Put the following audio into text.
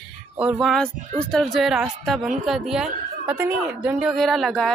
और वहाँ उस तरफ जो है रास्ता बंद कर दिया है, पता नहीं डंडे वगैरह लगाए।